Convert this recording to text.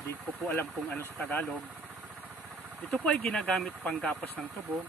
Di ko po alam kung ano sa Tagalog. Ito po ay ginagamit panggapas ng tubo.